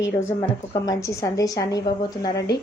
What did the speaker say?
ఈరోజు మనకు ఒక మంచి సందేశాన్ని ఇవ్వబోతున్నారండి.